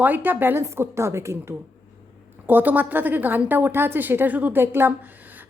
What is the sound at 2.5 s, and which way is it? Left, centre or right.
A woman's voice, right.